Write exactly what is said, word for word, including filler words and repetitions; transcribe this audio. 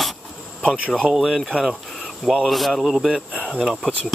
Punctured a hole in, kind of wallowed it out a little bit, and then I'll put some